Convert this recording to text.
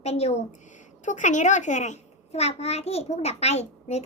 เป็นอยู่ ทุกขนิโรธคืออะไร สภาวะที่ทุกข์ดับไป หรือ